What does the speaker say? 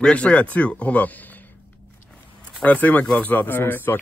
We actually got two. Hold up. I got to take my gloves off. This one's stuck.